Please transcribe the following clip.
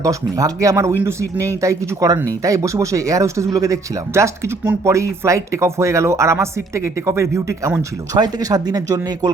10 minute. ভাগ্যে আমার window seat নেই, তাই কিছু করার নেই, তাই বসে বসে এয়ার হোস্টেসগুলোকে দেখছিলাম। জাস্ট কিছুক্ষণ পরেই flight take off হয়ে গেল, আর আমার সিট থেকে টেক অফের ভিউ ঠিক এমন ছিল। 6 থেকে 7 দিনের জন্য।